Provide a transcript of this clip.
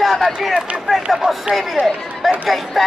Dobbiamo agire il più in fretta possibile, perché il